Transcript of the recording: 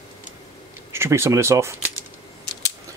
Stripping some of this off.